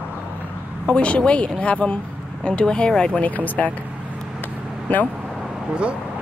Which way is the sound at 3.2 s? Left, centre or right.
Left.